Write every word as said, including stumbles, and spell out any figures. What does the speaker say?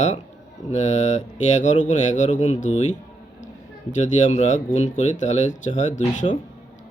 এগারো গুণ এগারো গুণ দুই যদি আমরা গুণ করি, তাহলে হচ্ছে হয় দুইশো।